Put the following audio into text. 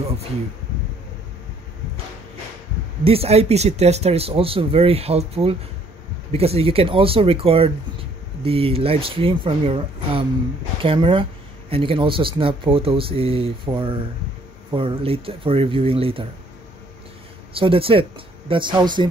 Of you. This IPCTester is also very helpful because you can also record the live stream from your camera, and you can also snap photos for reviewing later. So that's it. That's how simple.